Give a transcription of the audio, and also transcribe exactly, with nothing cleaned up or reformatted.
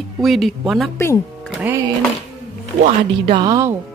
Widih, warna pink, keren. Wadidaw.